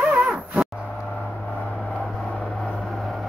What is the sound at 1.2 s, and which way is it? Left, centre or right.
Vehicle, left.